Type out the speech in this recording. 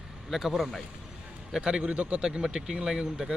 লেখাপড়া নাই, কারিগরি দক্ষতা কিংবা টেকনিক্যাল লাইনে কোনো।